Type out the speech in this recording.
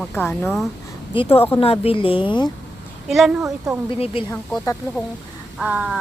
Magkano? Dito ako nabili. Ilan ho itong binibilhan ko? Tatlo hong